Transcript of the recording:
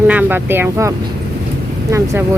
น้ำบาเตียงพร้อม น้ำสบู่